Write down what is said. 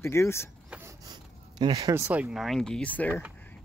The goose. And there's like 9 geese there.